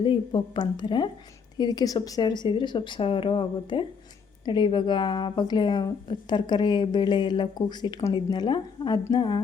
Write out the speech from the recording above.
ಪಪ್ಪು ಅಂತಾರೆ. ಇದಕ್ಕೆ ಸೊಪ್ಪು ಸೇರಿಸಿದರೆ ಸೊಪ್ಪು ಸಾರು ಆಗುತ್ತೆ. ನೋಡಿ, ಇವಾಗ ಆವಾಗಲೇ ತರಕಾರಿ ಬೇಳೆ ಎಲ್ಲ ಕೂಗಿಸಿಟ್ಕೊಂಡಿದ್ನಲ್ಲ, ಅದನ್ನ.